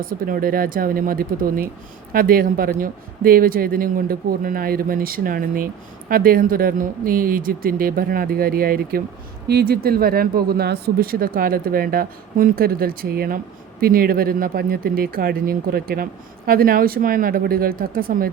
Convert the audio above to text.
ജോസഫിനോട് രാജാവിന് മതിപ്പ് തോന്നി. അദ്ദേഹം പറഞ്ഞു, ദൈവചൈതന്യം കൊണ്ട് പൂർണ്ണനായൊരു മനുഷ്യനാണ് നീ. അദ്ദേഹം തുടർന്നു, നീ ഈജിപ്തിന്റെ ഭരണാധികാരിയായിരിക്കും. ഈജിപ്തിൽ വരാൻ പോകുന്ന സുഭിക്ഷിത കാലത്ത് വേണ്ട മുൻകരുതൽ ചെയ്യണം. പിന്നീട് വരുന്ന പഞ്ഞത്തിന്റെ കാഠിന്യം കുറയ്ക്കണം. അതിനാവശ്യമായ നടപടികൾ തക്ക സമയത്ത്.